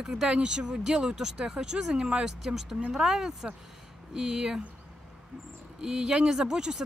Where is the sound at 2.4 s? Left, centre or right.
Centre.